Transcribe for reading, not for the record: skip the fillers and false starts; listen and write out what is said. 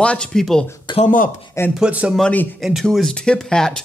Watch people come up and put some money into his tip hat.